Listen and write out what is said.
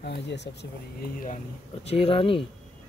हाँ, ये सबसे बड़ी, यही रानी। अच्छा, ये रानी।